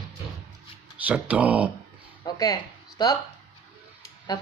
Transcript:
Stop. Oke, stop.